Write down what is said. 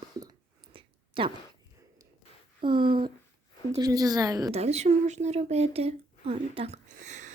Так. Даже не знаю, далі можна робити. А, ну так.